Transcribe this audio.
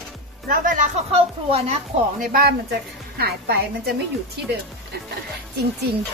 แล้วเวลาเขาเข้าครัวนะ ของในบ้านมันจะหายไป มันจะไม่อยู่ที่เดิม จริงๆ